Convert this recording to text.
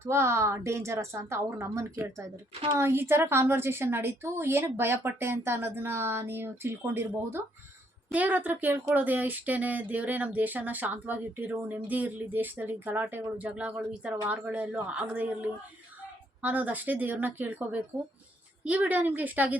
ಅಥವಾ ಡೇಂಜರಸ್ ಅಂತ ಅವ್ರು ನಮ್ಮನ್ನು ಕೇಳ್ತಾಯಿದ್ರು. ಈ ಥರ ಕಾನ್ವರ್ಸೇಷನ್ ನಡೀತು. ಏನಕ್ಕೆ ಭಯಪಟ್ಟೆ ಅಂತ ಅನ್ನೋದನ್ನ ನೀವು ತಿಳ್ಕೊಂಡಿರಬಹುದು. ದೇವ್ರ ಹತ್ರ ಕೇಳ್ಕೊಳ್ಳೋದು ಇಷ್ಟೇ, ದೇವರೇ ನಮ್ಮ ದೇಶನ ಶಾಂತವಾಗಿ ಇಟ್ಟಿರು, ನೆಮ್ಮದಿ ಇರಲಿ ದೇಶದಲ್ಲಿ, ಗಲಾಟೆಗಳು ಜಗಳಗಳು ಈ ಥರ ವಾರ್ಗಳೆಲ್ಲೂ ಆಗದೇ ಇರಲಿ ಅನ್ನೋದಷ್ಟೇ ದೇವ್ರನ್ನ ಕೇಳ್ಕೋಬೇಕು. ಈ ವಿಡಿಯೋ ನಿಮಗೆ ಇಷ್ಟ ಆಗಿದ್ದರೆ.